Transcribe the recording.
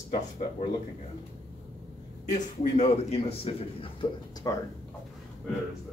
Stuff that we're looking at. If we know the emissivity of the target. There's the